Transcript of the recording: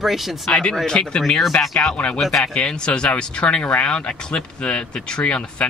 I didn't kick the mirror back out when I went back in, so as I was turning around, I clipped the tree on the fender.